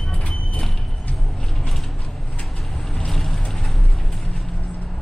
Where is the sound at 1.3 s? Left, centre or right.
Centre.